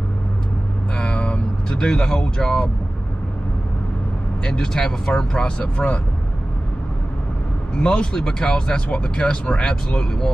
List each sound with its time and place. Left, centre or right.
0.9 s vehicle: left
4.5 s speech: centre
5.6 s speech: left
7.7 s speech: centre